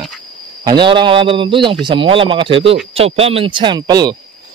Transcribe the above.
Hanya orang-orang tertentu yang bisa mengolah, maka dia itu coba mencempel.